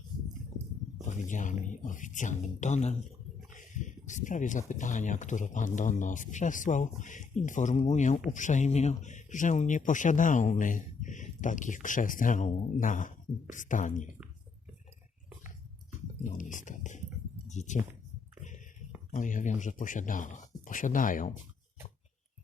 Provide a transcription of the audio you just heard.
Powiedziała mi oficjalnym tonem: w sprawie zapytania, które pan do nas przesłał, informuję uprzejmie, że nie posiadamy takich krzeseł na stanie. No niestety, widzicie? Ale ja wiem, że posiadają.